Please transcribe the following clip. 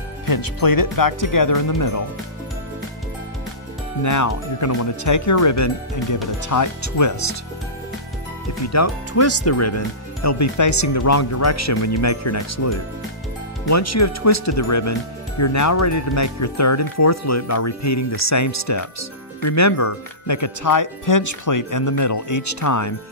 Pinch pleat it back together in the middle. Now you're going to want to take your ribbon and give it a tight twist. If you don't twist the ribbon, it'll be facing the wrong direction when you make your next loop. Once you have twisted the ribbon, you're now ready to make your third and fourth loop by repeating the same steps. Remember, make a tight pinch pleat in the middle each time.